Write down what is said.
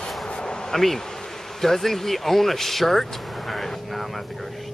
I mean, doesn't he own a shirt? All right, now I'm gonna have to go.